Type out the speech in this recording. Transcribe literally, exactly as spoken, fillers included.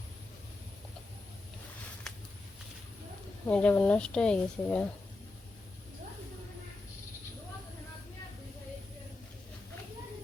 এটা আবার নষ্ট হয়ে গেছে গা।